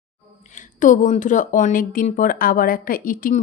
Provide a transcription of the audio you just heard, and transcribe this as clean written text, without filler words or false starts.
তো বন্ধুরা, অনেক দিন পর আবার একটা ইটিং।